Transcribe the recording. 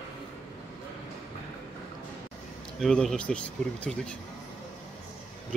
Evet arkadaşlar, sporu bitirdik.